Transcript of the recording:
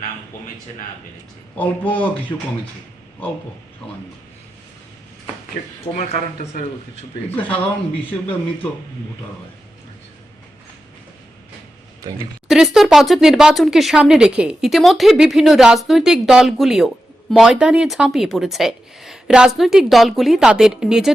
নাম কমেছে না বেড়েছে? অল্প কিছু কমেছে, অল্প সামান্য। কমার কারণটা স্যার কিছু পেয়েছে? এগুলো সাধারণ বেশিরভাগ মৃত ভোটার হয়। ত্রিস্তর পঞ্চায়েত নির্বাচনকে সামনে রেখে ইতিমধ্যে বিভিন্ন রাজনৈতিক দলগুলিও ময়দানে ঝাঁপিয়ে পড়েছে। রাজনৈতিক দলগুলি তাদের নিজেদের।